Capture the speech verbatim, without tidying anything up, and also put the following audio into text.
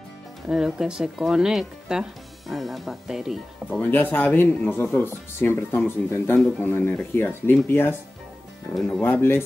Lo que se conecta a la batería. Como ya saben, nosotros siempre estamos intentando con energías limpias, renovables.